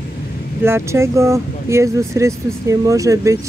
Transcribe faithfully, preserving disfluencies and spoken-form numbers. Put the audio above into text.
Dlaczego Jezus Chrystus nie może być